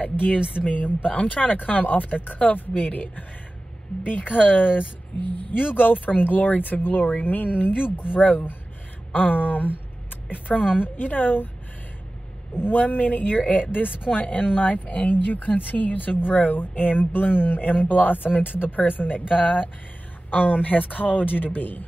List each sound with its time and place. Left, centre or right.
0.0 s speech: left
4.0 s speech: left
5.1 s speech: left
5.5 s speech: left
10.5 s a woman's voice: centre
11.0 s speech: left
12.5 s speech: left